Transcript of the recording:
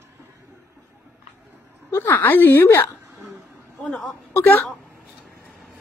Nó thả cái gì ấy mẹ? Ô nó. Ok.